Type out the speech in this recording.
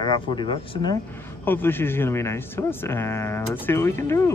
I got 40 bucks in there. Hopefully she's gonna be nice to us, and let's see what we can do.